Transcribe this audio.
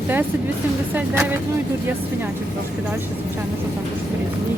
10,89. Ну і тут є свинячі трошки далі, звичайно, що також по-різному.